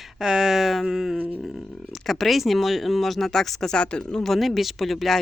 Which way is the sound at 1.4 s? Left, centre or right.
Centre.